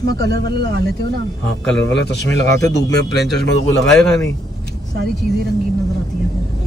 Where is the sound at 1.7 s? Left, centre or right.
Left.